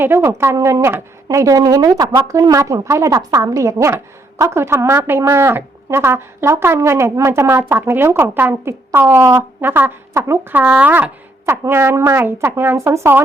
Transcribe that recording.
ในเรื่องของการเงินเนี่ยในเดือนนี้เนื่องจากว่าขึ้นมาถึงไพ่ระดับ3เหรียญเนี่ยก็คือทำมากได้มากนะคะ แล้วการเงินเนี่ยมันจะมาจากในเรื่องของการติดต่อนะคะ จากลูกค้า จากงานใหม่ จากงานซ้อนๆ